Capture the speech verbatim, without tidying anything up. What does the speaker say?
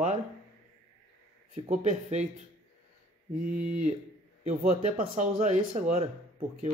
Ficou perfeito. E eu vou até passar a usar esse agora, porque